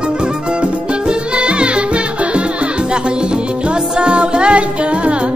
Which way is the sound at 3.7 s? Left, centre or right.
Right.